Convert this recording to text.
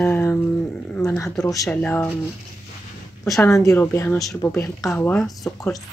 ما نهضروش على واش رانا نديرو به، نشربوا به القهوة، السكر.